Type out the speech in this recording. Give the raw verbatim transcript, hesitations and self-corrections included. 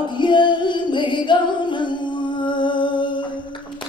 Nadie me gana.